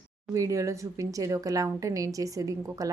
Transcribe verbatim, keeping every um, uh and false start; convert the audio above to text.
వీడియోలో చూపించేది ఒకలా ఉంటే నేను చేసేది ఇంకొకలా.